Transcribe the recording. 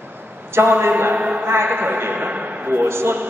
Cho nên là hai cái thời điểm đó, mùa xuân.